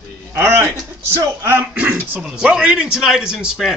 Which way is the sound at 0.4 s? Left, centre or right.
Right.